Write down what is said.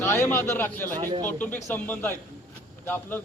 कायम आदर राखलेला आहे. हे कौटुंबिक संबंध आहेत ते आपलं.